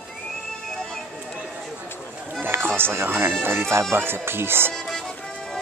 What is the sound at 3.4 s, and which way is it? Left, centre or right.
Bagpipes, right.